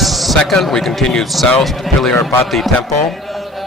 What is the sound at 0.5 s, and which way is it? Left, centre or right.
A man's voice, centre.